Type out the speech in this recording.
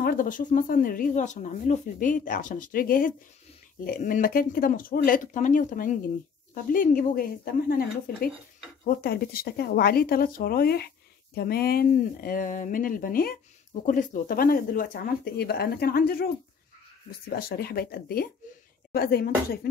النهارده بشوف مثلا الريزو عشان اعمله في البيت، عشان اشتريه جاهز من مكان كده مشهور، لقيته ب 88 جنيه. طب ليه نجيبه جاهز؟ طب ما إحنا نعمله في البيت. هو بتاع البيت اشتكى وعليه 3 شرايح كمان من البانيه وكل سلو. طب أنا دلوقتي عملت إيه بقى؟ أنا كان عندي الرز، بصي بقى الشريحة بقت قد إيه بقى زي ما أنتم شايفين.